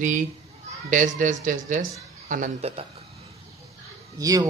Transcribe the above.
3 dash dash dash dash अनंत तक। ये हो।